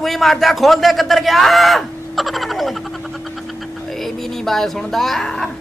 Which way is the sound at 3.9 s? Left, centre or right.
Centre.